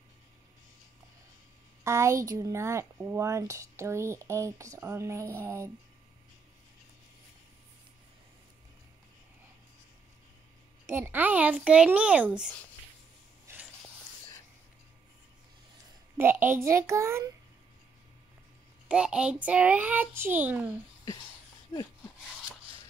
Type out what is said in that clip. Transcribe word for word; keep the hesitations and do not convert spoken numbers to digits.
I do not want three eggs on my head. Then I have good news. The eggs are gone. The eggs are hatching.